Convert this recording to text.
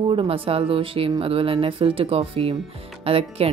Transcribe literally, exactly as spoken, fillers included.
മസാല ദോശയും അതുപോലെ തന്നെ ഫിൽറ്റർ കോഫിയും അതൊക്കെ.